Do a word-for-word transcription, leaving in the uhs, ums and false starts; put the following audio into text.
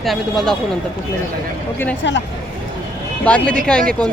ते आम्ही तुम्हाला दाखवू नंतर कुठले. ओके, नाही, चला, बाद में दिखाएंगे कौन.